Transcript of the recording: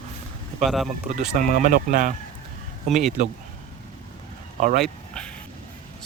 Para mag-produce ng mga manok na umiitlog. Alright.